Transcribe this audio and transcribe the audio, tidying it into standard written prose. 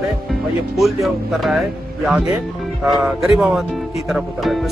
और ये पुल जो उतर रहा है ये आगे गरीबाबाद की तरफ उतर रहा है।